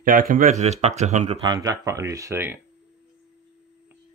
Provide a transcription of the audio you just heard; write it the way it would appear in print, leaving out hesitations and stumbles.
Yeah, I converted this back to £100 jackpot, as you see.